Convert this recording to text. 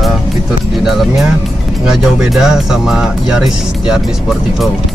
Fitur di dalamnya nggak jauh beda sama Yaris TRD Sportivo.